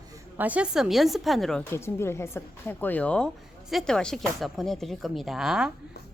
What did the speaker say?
와셨으면 연습판으로 이렇게 준비를 해서 했고요. 세트화 시켜서 보내드릴 겁니다.